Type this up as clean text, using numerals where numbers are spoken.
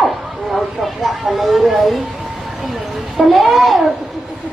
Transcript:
អូចុះដាក់បលីហើយបលី។